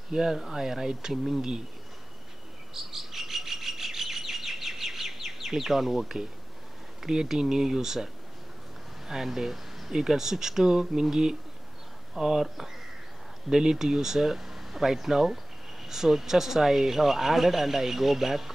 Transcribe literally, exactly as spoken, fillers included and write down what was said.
Here I write Mingi. Click on OK. Creating new user, and uh, you can switch to Mingi or delete user right now. So just I have added and I go back.